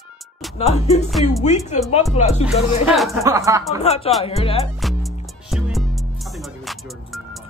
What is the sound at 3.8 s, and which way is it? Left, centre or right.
Speech, left.